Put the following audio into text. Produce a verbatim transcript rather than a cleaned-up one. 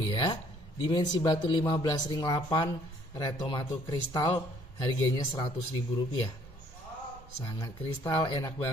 Ya. Dimensi batu lima belas ring delapan, red tomato kristal, harganya seratus ribu rupiah. Sangat kristal, enak banget.